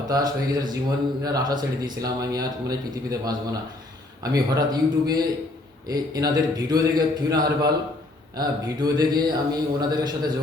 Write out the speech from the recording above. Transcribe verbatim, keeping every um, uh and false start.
হতাশ হয়ে গেছে, জীবনের আশা ছেড়ে দিয়েছিলাম, আমি আর মানে পৃথিবীতে বাঁচবো না। আমি হঠাৎ ইউটিউবে এ- এনাদের ভিডিও দেখে, ফিউনা হারবাল, হ্যাঁ, ভিডিও দেখে আমি ওনাদের সাথে।